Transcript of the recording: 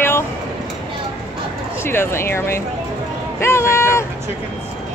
She doesn't hear me. Bella!